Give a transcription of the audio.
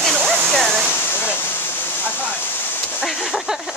In de oortje. High five.